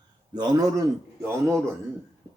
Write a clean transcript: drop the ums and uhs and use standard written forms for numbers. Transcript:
연월은.